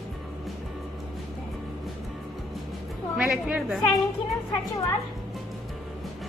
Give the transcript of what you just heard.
Melek bir de. Seninkinin saçı var.